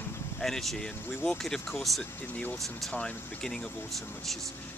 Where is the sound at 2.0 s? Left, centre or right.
Centre.